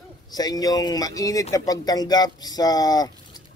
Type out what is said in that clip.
Sa inyong mainit na pagtanggap sa